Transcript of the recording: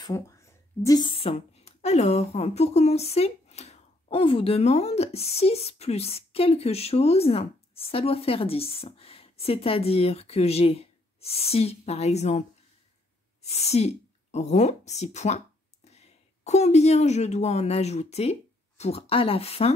Font 10. Alors, pour commencer, on vous demande 6 plus quelque chose, ça doit faire 10. C'est-à-dire que j'ai 6, par exemple, 6 ronds, 6 points. Combien je dois en ajouter pour à la fin